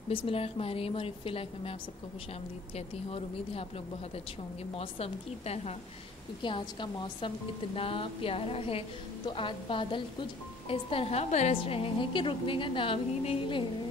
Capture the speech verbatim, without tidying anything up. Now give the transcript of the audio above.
बिस्मिल्लाहिर्रहमानिर्रहीम और इफ़ी लाइफ में मैं आप सबको खुशामदीद कहती हूँ और उम्मीद है आप लोग बहुत अच्छे होंगे मौसम की तरह, क्योंकि आज का मौसम इतना प्यारा है। तो आज बादल कुछ इस तरह बरस रहे हैं कि रुकने का नाम ही नहीं ले रहे।